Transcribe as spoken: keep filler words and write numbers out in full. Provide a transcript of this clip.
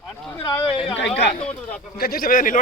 ఇంకా ఇంకా ఇంకా చేసే.